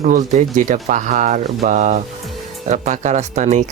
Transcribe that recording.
বলতে যেটা পাহাড় বা পাকা রাস্তা নেই।